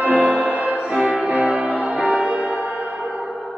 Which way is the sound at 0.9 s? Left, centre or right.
Centre.